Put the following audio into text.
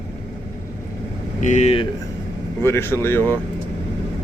І вирішили його.